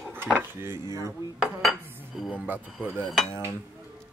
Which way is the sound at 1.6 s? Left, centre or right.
Centre.